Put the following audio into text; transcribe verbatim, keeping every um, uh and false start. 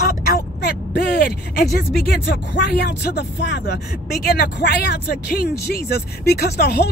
Up out that bed and just begin to cry out to the Father. Begin to cry out to King Jesus, because the Holy